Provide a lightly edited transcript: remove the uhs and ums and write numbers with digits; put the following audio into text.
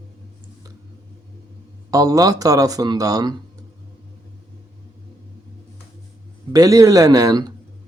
Allah tarafından belirlenen.